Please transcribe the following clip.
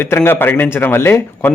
పవిత్రంగా పరిగణించడం వల్లే.